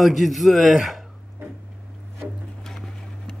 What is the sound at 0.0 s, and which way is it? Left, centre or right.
Speech, centre.